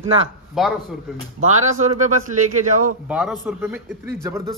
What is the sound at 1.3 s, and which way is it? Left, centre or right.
Speech, right.